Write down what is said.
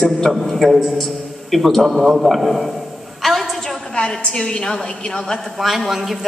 Symptom because people don't know about it. I like to joke about it too, like, let the blind one give the